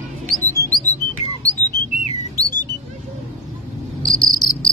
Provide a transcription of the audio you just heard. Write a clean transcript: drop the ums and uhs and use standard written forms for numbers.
(no speech)